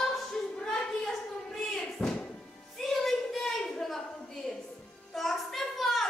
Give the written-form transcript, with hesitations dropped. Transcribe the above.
Ах, що ж, браті, я стомився, цілий день вже находився. Так, Стефан.